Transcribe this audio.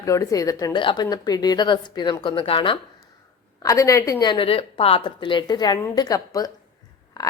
Upload ചെയ്തിട്ടുണ്ട്. അപ്പോൾ ഇന്ന് പിടിയുടെ റെസിപ്പി നമുക്കൊന്ന് കാണാം. അതിനായിട്ട് ഞാനൊരു പാത്രത്തിലേക്ക് 2 കപ്പ്